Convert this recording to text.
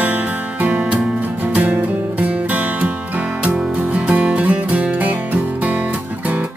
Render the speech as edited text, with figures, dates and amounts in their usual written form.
(no speech)